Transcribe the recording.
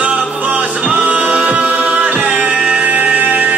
Up for some money.